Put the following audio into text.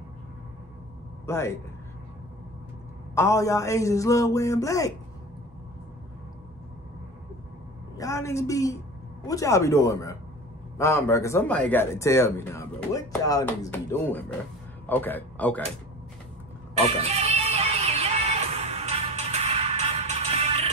Like, all y'all Asians love wearing black. Y'all niggas be, what y'all be doing, bro? Nah, bro, cause somebody got to tell me now, bro. What y'all niggas be doing, bro? Okay.